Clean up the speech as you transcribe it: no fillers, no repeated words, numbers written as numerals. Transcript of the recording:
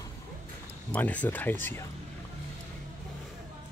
Mann, ist das heiß hier.